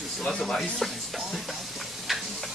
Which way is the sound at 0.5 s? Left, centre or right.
Centre.